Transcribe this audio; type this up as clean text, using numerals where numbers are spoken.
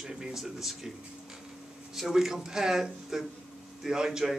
It means that they're skew. So we compare the IJ.